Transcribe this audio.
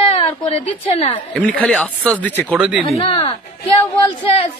আর করে দিচ্ছে না। এমনি খালি আশ্বাস দিচ্ছে, করে দিইনি। না, কেউ বলছে।